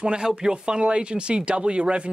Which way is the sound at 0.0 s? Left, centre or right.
Centre.